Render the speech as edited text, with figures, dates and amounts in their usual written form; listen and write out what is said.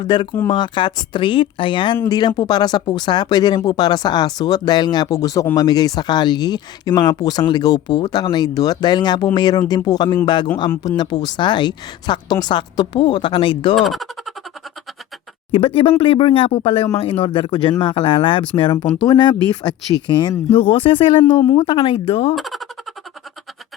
Order kong mga cat treat. Ayan, hindi lang po para sa pusa, pwede rin po para sa aso. At dahil nga po gusto kong mamigay sa kalye yung mga pusang ligaw po, takanay do. At dahil nga po mayroon din po kaming bagong ampun na pusa, ay saktong-sakto po, takanay do. Iba't ibang flavor nga po pala yung mga in-order ko dyan, mga kalalabs. Meron pong tuna, beef at chicken. Nuko, seselan no mo, takanay do.